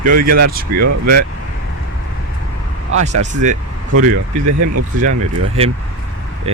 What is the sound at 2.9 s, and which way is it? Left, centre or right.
Speech, right.